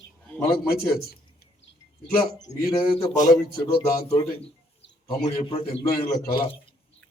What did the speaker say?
మనకు మంచిగా వచ్చింది. ఇట్లా మీరు ఏదైతే బలం ఇచ్చారో దాంతో తమ్ముడు చెప్పినట్టు ఎన్నో ఏళ్ళ కళ.